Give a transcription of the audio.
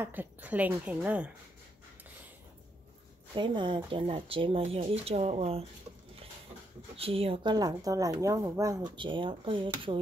Clean hình nè. Bé mà cho nà chế mà giờ ít cho và chỉ có lặng tao lặng nhau hồ vang hồ chế có yếu.